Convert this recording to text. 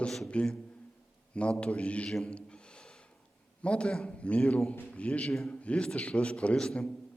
Собі надто їжі. Мати міру їжі, їсти щось корисне.